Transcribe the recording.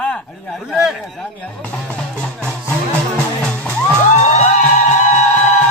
சொல்லு.